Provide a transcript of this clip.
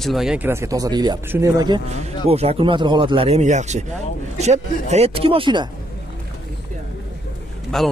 Yanchilmagan, kraska toza deyilyapti. Shundaymi aka? Xo'sh, akkumulyator holatlari ham yaxshi. Shep, qayerdiki mashina? Balon.